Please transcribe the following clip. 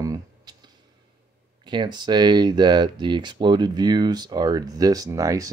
Can't say that the exploded views are this nice